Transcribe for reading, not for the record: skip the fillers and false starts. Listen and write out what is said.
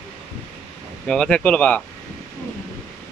两个菜够了吧？